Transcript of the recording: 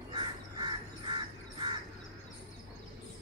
(no speech)